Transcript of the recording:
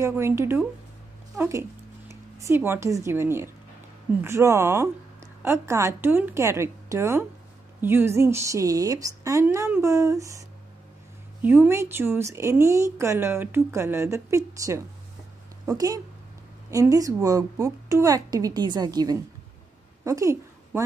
Are going to do? Okay, see what is given here. Draw a cartoon character using shapes and numbers. You may choose any color to color the picture. Okay, in this workbook, two activities are given. Okay, one.